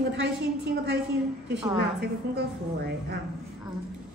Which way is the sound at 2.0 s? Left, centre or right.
Right.